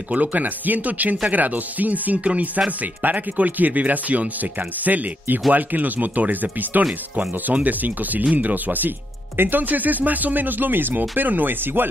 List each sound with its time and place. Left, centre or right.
0.1 s speech: right